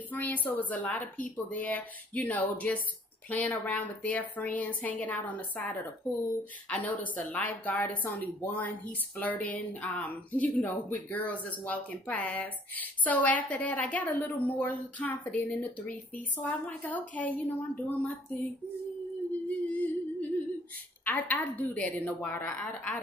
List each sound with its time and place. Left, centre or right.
0.1 s speech: left
19.7 s yodeling: left
21.0 s speech: left